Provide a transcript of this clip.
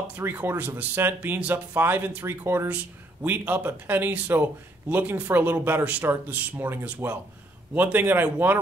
Up 3/4 of a cent, beans up 5 3/4, wheat up a penny, so looking for a little better start this morning as well. One thing that I want to